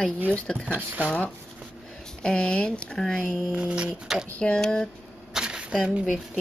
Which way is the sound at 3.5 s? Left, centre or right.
Right.